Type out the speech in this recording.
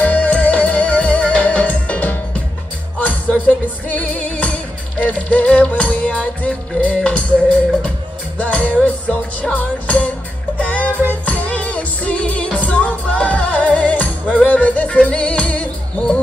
A certain mystique is there when we are together. The air is so charged and everything seems so fine. Wherever this leads.